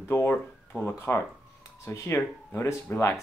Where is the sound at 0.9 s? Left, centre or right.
Left.